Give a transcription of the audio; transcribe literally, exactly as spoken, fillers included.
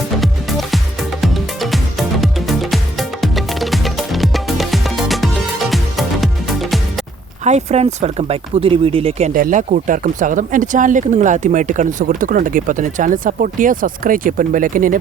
Hi friends, welcome back. പുതിയൊരു വീഡിയോയിലേക്ക് എന്റെ എല്ലാ കൂട്ടുകാർക്കും സ്വാഗതം. എന്റെ ചാനലിലേക്ക് നിങ്ങൾ ആദ്യമായിട്ട് കാണുന്ന സുഹൃത്തുക്കളുണ്ടെങ്കിൽ ഇപ്പോൾ തന്നെ ചാനൽ സപ്പോർട്ട് ചെയ്യുക, സബ്സ്ക്രൈബ് ചെയ്യുക, ബെൽ ഐക്കൺ.